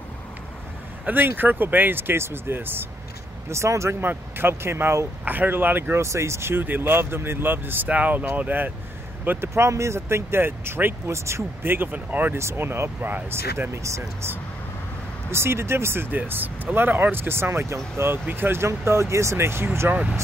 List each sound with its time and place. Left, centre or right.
1.0 s speech: right
3.4 s speech: right
4.0 s speech: right
5.2 s speech: right
5.9 s speech: right
6.6 s speech: right
9.5 s speech: right
11.1 s speech: right
11.6 s speech: right
12.4 s speech: right
15.3 s speech: right
18.7 s speech: right
19.9 s speech: centre